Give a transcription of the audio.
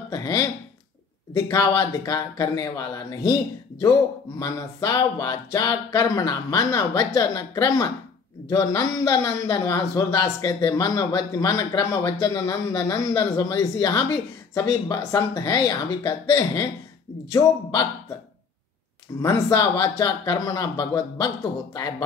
हैं, दिखावा दिखा करने वाला नहीं, जो मनसा वाचा कर्मणा, मन वचन क्रम, जो नंद नंदन, वहाँ सूरदास कहते हैं मन क्रम वचन नंद नंदन समझ। इसी यहाँ भी सभी संत हैं, यहाँ भी कहते हैं जो भक्त मनसा वाचा कर्मणा भगवत भक्त होता है।